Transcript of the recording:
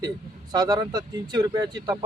साधारणतः 300 रुपयाची.